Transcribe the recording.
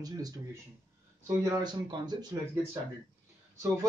Distribution. So here are some concepts. Let's get started. So